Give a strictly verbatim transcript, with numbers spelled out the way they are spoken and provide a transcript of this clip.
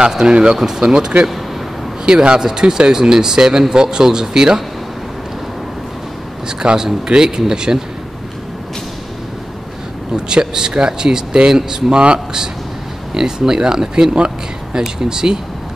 Afternoon and welcome to Flynn Motor Group. Here we have the two thousand seven Vauxhall Zafira. This car's in great condition. No chips, scratches, dents, marks, anything like that on the paintwork, as you can see.